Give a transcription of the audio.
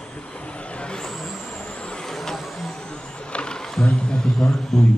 Frank's got the dark blue.